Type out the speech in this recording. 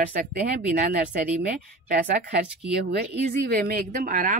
कर सकते हैं बिना नर्सरी में पैसा खर्च किए हुए, इजी वे में एकदम आराम।